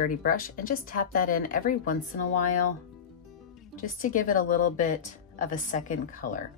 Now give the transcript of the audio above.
Dirty brush and just tap that in every once in a while just to give it a little bit of a second color.